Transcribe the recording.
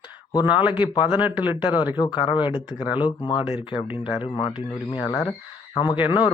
ஒரு நாளைக்கு 18 லிட்டர் வரைக்கும் கறவை எடுத்துக்கிற அளவுக்கு மாடு இருக்குது அப்படின்றாரு மாட்டின் உரிமையாளர். நமக்கு என்ன ஒரு